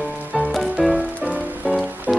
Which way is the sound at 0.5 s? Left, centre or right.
Centre.